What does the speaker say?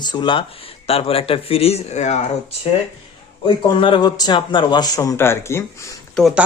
চুলা, তারপর একটা ফ্রিজ, আর হচ্ছে ওই কর্নারে হচ্ছে আপনার ওয়াশরুমটা আর কি। তো।